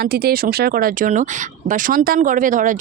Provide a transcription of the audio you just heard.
শান্তিতে সংসার করার জন্য বা সন্তান গর্ভে ধরার।